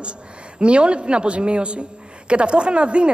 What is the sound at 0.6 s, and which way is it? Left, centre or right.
A man's voice, right.